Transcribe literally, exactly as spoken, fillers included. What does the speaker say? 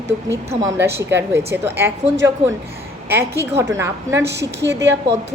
মিথ্যা মামলার শিকার হয়েছে। তো এখন যখন একই ঘটনা আপনার শিখিয়ে দেওয়া পদ্ধতি।